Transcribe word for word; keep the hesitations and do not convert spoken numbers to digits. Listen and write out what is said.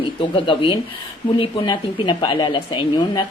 Ito gagawin. Muli po nating pinapaalala sa inyo na